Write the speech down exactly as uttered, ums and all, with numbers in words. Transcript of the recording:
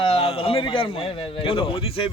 અમેરિકામાં. કે તો મોદી સાહેબ.